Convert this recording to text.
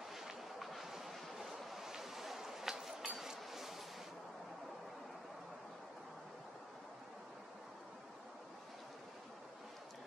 (no speech)